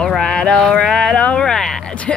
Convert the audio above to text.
All right, all right, all right.